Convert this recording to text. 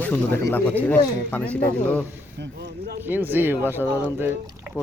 সুন্দর দেখেন লাফাচ্ছে, পানি ছিটাই দিল। কিনছি বাসার।